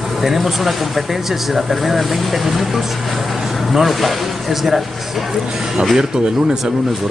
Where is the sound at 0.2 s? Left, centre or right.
Centre.